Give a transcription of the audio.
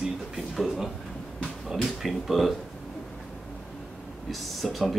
See the pimple, huh? Now this pimple is something.